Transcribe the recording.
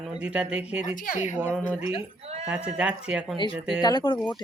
নদীটা দেখিয়ে দিচ্ছি, বড় নদী, কাছে যাচ্ছি এখন যেতে। বিকালে করে ওঠে।